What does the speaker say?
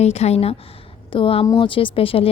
খাই না। তো আম্মু হচ্ছে স্পেশালি।